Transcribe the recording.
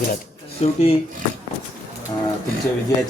शेवटी तुमच्या विजयाची.